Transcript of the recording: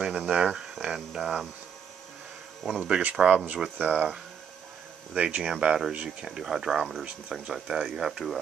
In there, and one of the biggest problems with the AGM batteries, you can't do hydrometers and things like that. You have to